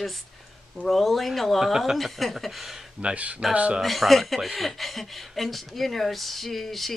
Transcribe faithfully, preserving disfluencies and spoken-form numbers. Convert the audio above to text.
Just rolling along. Nice, nice uh, product placement. And you know, she she.